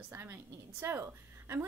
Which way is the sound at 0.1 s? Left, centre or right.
Right.